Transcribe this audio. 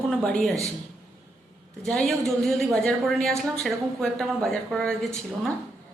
কোনো বাড়ি আসি। তো যাই হোক, জলদি জলদি বাজার করে নিয়ে আসলাম। সেরকম খুব একটা আমার বাজার করার আজকে ছিল না।